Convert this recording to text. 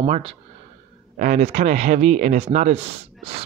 Walmart, and it's kind of heavy and it's not as